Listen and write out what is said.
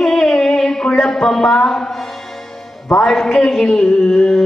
குழப்பமா வாழ்க்கையில்.